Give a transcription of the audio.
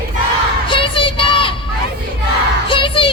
할 수 있다! 할 수.